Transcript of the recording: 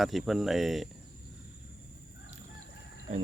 ที่เพิ่นไอ้